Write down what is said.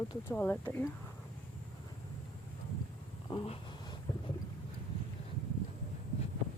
তো চলে, তাই না?